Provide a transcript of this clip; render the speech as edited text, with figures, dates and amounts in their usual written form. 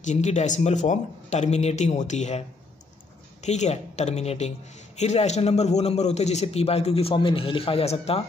जिनकी decimal form terminating होती है, ठीक है, terminating. Irrational number वो नंबर होते हैं जिसे P by Q की फॉर्म में नहीं लिखा जा सकता।